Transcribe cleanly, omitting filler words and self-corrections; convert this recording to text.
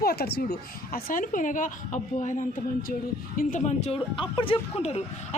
పోతారు చూడు. ఆ చనిపోయినాక అబ్బో ఆయన అంత మంచోడు ఇంత మంచోడు అప్పుడు చెప్పుకుంటారు.